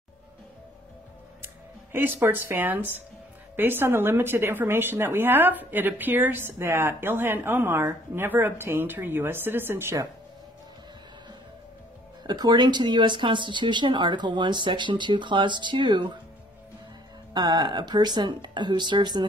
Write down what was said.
Hey, sports fans. Based on the limited information that we have, it appears that Ilhan Omar never obtained her U.S. citizenship. According to the U.S. Constitution, Article 1, Section 2, Clause 2, a person who serves in the